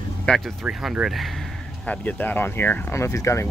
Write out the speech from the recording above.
Back to the 300. Had to get that on here. I don't know if he's got any